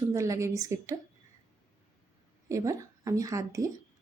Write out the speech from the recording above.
সুন্দর লাগে বিস্কিটটা। এবার আমি হাত দিয়ে